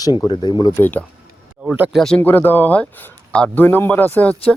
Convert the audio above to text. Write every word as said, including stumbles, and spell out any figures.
করে দেয় মূলত এটা চাউলটা ক্র্যাশিং করে দেওয়া হয়। আর দুই নম্বর আছে হচ্ছে।